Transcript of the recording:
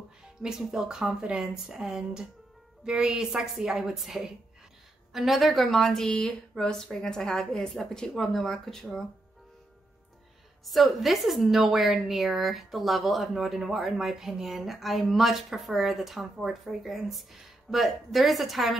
It makes me feel confident and very sexy, I would say. Another gourmandie rose fragrance I have is La Petite Robe Noire Couture. So this is nowhere near the level of Noir de Noir in my opinion. I much prefer the Tom Ford fragrance, but there is a time in